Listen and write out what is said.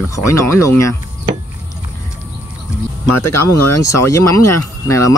Khỏi nói luôn nha. Mời tất cả mọi người ăn xoài với mắm nha. Này là.